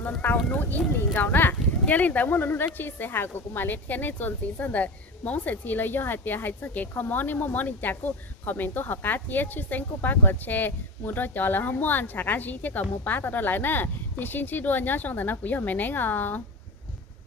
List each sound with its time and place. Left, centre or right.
0.0 s speech: left